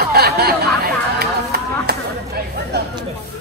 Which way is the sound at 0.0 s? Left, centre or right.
Right.